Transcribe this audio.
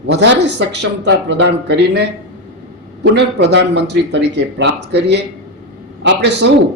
વધારે સક્ષમતા પ્રદાન કરીને પુનર્પ્રધાનમંત્રી તરીકે પ્રાપ્ત કરીએ. આપણે સૌ.